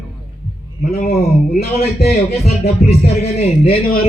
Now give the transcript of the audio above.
మనము ఉన్న వాళ్ళైతే ఒకేసారి డబ్బులు ఇస్తారు, కానీ లేని వారు.